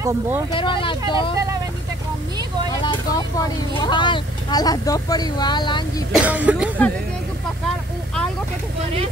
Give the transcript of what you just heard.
Con vos. Pero a las dos. Estela, venite conmigo. A las dos por igual. A las dos por igual, Angie. Pero nunca te tiene que pasar algo que te estén.